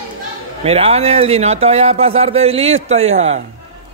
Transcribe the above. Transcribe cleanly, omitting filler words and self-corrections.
Mira, Nelly, no te vayas a pasar de lista, hija.